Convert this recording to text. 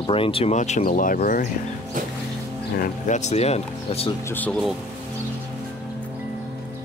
Brain too much in the library. And that's the end. That's just a little.